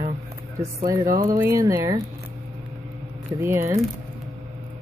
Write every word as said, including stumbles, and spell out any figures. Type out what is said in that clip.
Just slide it all the way in there to the end.